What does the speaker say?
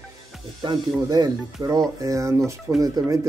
e tanti modelli, però hanno fondamentalmente